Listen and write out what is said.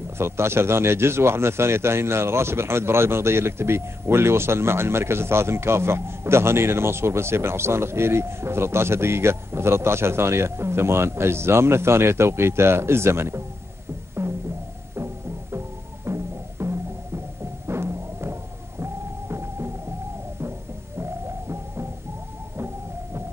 13 ثانية جزء واحد من الثانية. تهانينا راشد بن حمد بن راشد بن غدير الكتبي واللي وصل مع المركز الثالث مكافح. تهانينا لمنصور بن سيف بن عفصان الخيلي 13 دقيقة 13 ثانية 8 أجزاء من الثانية توقيته الزمني.